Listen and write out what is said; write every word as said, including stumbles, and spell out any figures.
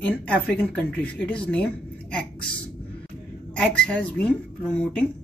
In African countries. It is named X. X has been promoting.